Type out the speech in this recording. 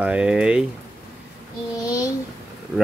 A. A.